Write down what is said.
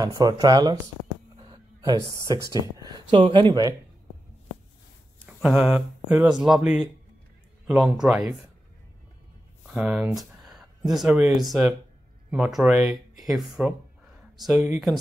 And for trailers, it's 60. So anyway, it was lovely long drive, and this area is Motorway Heathrow. So you can